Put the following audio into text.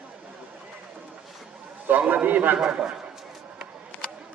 2 นาทีผ่านไป